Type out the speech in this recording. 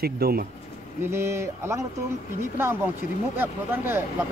Thik do ma? Neli alanglitum pini penang angbong chi-remove et pulo tangte lapen.